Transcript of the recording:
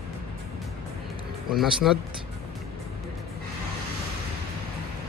والمسند.